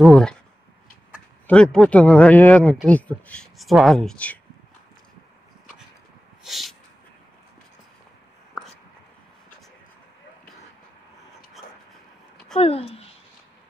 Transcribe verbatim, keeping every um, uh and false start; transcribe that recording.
Dura. Tri puta na jednu te istu stvar ići.